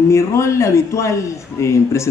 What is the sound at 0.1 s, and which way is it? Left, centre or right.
A man's voice, left.